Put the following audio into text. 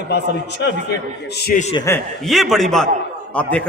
पास अभी 6 विकेट शेष हैं। ये बड़ी बात आप देख।